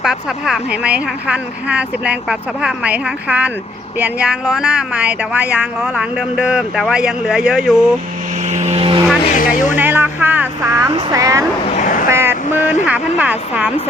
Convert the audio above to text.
ปรับสภาพให้ใหม่ทั้งคัน50แรงปรับสภาพใหม่ทั้งคัน เปลี่ยนยางล้อหน้าใหม่ แต่ว่ายางล้อหลังเดิมๆ แต่ว่ายังเหลือเยอะอยู่ คันนี้ก็อยู่ในราคา 385,000 บาท